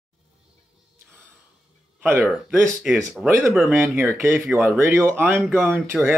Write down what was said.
Hi there, this is Ray the Bearman here at KFUI Radio. I'm going to